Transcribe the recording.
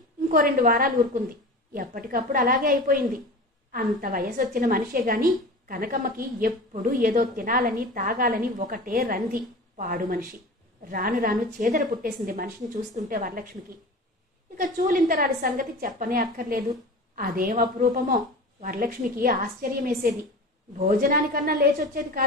ఇంకో 2 వారాలు ఊరుకుంది. ఎప్పటికప్పుడు అలాగే అయిపోయింది. అంత వయసొచ్చిన మనిషే గాని కనకమ్మకి ఎప్పుడూ ఏదో తినాలని తాగాలని ఒకటే రంది. పాడు మనిషి. రాను రాను చేదర పుట్టేసింది మనిషిని చూస్తుంటే వరలక్ష్మికి. ఇక చూలింతరాలి సంగతి చెప్పనే అక్కర్లేదు. అదేం అపురూపమో వరలక్ష్మికి ఆశ్చర్యమేసేది. భోజనానికన్నా లేచొచ్చేది కాదు.